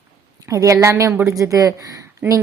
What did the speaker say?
இது எல்லாமே முடிஞ்சுது. நீங்கள்.